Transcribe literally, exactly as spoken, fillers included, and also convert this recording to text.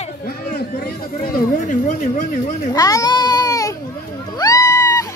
Vámonos, corriendo, corriendo. Running, running, running, running, running. Ale!